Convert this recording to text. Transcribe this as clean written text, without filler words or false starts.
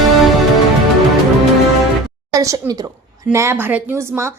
દર્શક મિત્રો, નયા ભારત ન્યૂઝમાં.